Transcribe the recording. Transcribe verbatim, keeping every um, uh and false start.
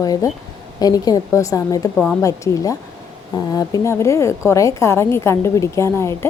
പോയത്. എനിക്കിപ്പോൾ സമയത്ത് പോകാൻ പറ്റിയില്ല. പിന്നെ അവർ കുറേ കറങ്ങി കണ്ടുപിടിക്കാനായിട്ട്.